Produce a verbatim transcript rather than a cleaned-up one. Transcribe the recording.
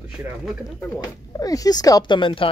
The shit out. Look, another one. He scalped them in time.